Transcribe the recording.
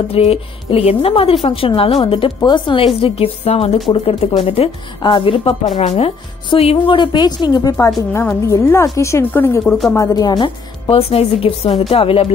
Birthday இல்லை எந்த மாதிரி ஃபங்க்ஷன்னாலும் வந்துட்டு பர்சனலைஸ்டு கிஃப்ட்ஸ் தான் வந்து கொடுக்கறதுக்கு வந்துட்டு விருப்பப்படுறாங்க. ஸோ இவங்களோட பேஜ் நீங்கள் போய் பார்த்தீங்கன்னா வந்து எல்லா அக்கேஷனுக்கும் நீங்கள் கொடுக்க மாதிரியான பர்சனலைஸ்டு கிஃப்ட்ஸ் வந்துட்டு அவைலபிள்.